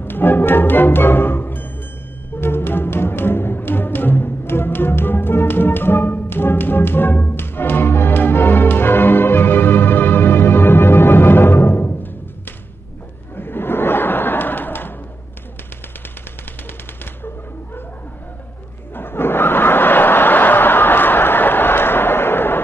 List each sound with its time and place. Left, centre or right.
0.0 s music: left
13.4 s a sound: left
16.6 s typewriter: left
18.9 s snicker: left